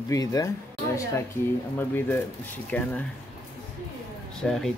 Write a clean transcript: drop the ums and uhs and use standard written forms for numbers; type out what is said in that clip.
Bebida, esta aqui é uma bebida mexicana. Cherry.